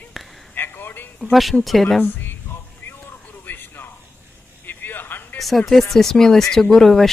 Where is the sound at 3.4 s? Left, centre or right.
Left.